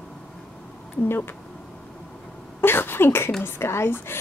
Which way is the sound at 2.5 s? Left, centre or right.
Left.